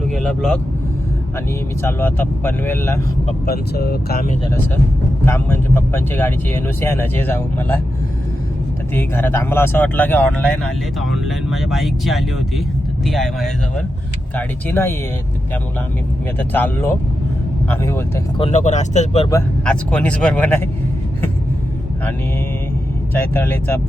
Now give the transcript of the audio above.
गेला ब्लॉग आणि मी चाललो आता पनवेलला. पप्पांचं काम आहे जरासं. काम म्हणजे पप्पांची गाडीची NOC आणायची जाऊन मला. तर ती घरात आम्हाला असं वाटलं की ऑनलाईन आले, तर ऑनलाईन माझ्या बाईकची आली होती, तर ती आहे माझ्याजवळ, गाडीची नाही आहे. तर त्यामुळं मी आता चाललो. आम्ही बोलतोय कोण ना कोण असतंच बरोबर, आज कोणीच बरोबर नाही. आणि चैत्रालीचा.